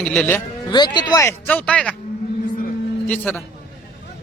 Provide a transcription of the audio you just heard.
सांगितलेले. वेळ किती आहे? चौथा आहे का तिसरा?